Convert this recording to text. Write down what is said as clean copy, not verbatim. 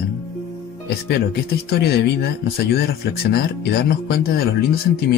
Espero que esta historia de vida nos ayude a reflexionar y darnos cuenta de los lindos sentimientos.